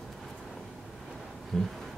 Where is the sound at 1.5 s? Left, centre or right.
Centre.